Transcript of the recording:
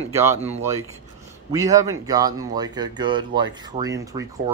We haven't gotten like a good like 3 3/4.